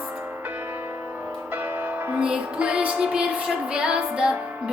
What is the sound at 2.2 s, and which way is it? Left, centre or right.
Music, centre.